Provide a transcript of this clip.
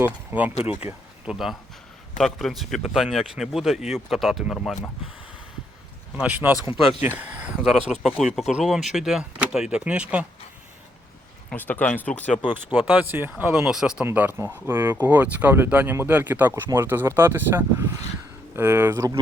Вам пилюки туди. Так, в принципі, питань ніяких не буде і обкатати нормально. Значить, у нас в комплекті, зараз розпакую, покажу вам, що йде. Тут йде книжка. Ось така інструкція по експлуатації, але воно все стандартно. Кого цікавлять дані модельки, також можете звертатися. Зроблю.